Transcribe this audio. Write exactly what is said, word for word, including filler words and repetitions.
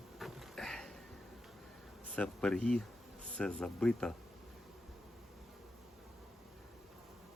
Все в пергі, все забито.